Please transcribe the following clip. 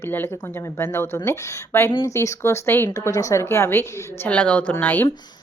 పిల్లలకి కొంచెం ఇబ్బంది అవుతుంది. బయట నుంచి తీసుకొస్తే ఇంటికి వచ్చేసరికి అవి చల్లగా అవుతున్నాయి.